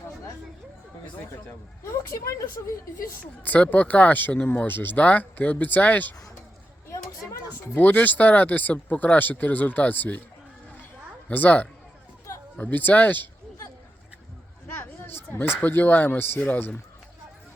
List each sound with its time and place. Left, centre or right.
1.9 s a woman's voice: left
3.4 s speech: left
7.8 s speech: left
11.3 s speech: left
14.8 s speech: left